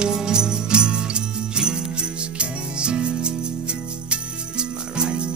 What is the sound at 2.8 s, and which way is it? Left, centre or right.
Music, right.